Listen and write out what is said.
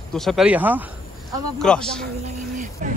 दूसरा पैर यहाँ क्रॉस।